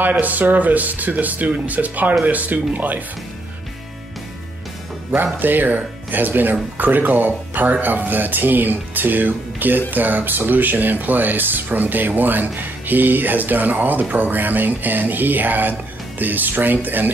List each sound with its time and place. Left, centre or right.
0.0 s speech: right
5.1 s speech: right